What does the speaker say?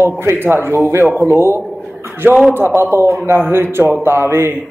Hkriꞈ htaꞈ yonˍ ve awˬ hk'aw lo, yawˇ htaꞈ pa taw ngaˬ hui cawˬ taˍ ve.